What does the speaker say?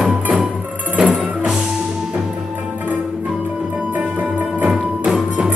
(no speech)